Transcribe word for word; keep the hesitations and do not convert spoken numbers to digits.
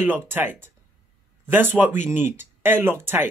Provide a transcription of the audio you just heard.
Loctite. That's what we need. Air Loctite.